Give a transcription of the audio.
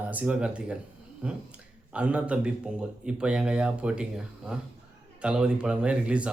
சிவகார்த்திகேயன், அண்ணன் தம்பி பொங்கல். இப்போ ஏங்கய்யா போயிட்டீங்க? தளபதி படமே ரிலீஸ்.